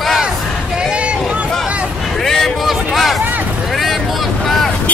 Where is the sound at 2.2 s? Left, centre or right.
Centre.